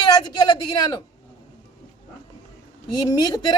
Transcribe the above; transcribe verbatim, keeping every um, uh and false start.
రాజకీయాల్లో దిగినాను. ఈ మీకు తిరగ.